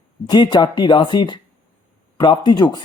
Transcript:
যে চারটি রাশির প্রাপ্তিযোগ।